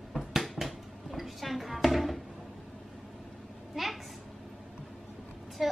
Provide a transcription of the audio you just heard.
Your sandcastle. Next, to